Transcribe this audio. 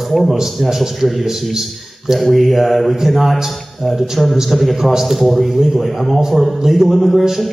Foremost national security issues that we cannot determine who's coming across the border illegally. I'm all for legal immigration.